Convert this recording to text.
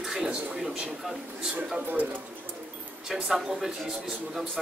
ერთხელაც ვთქვი, რომ შენ ხარ ცოტა პოეტი. ჩემ სამყოფელში ისმის მუდამ.